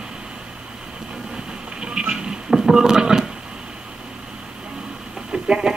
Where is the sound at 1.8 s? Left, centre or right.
Centre.